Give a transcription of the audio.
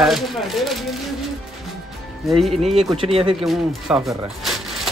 नहीं, ये कुछ नहीं है, फिर क्यों साफ कर रहा है?